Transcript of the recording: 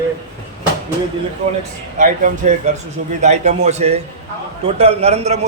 વિવિધ electronics item છે, ઘર સુશોભિત આઇટમો છે. ટોટલ નરેન્દ્ર મોદી.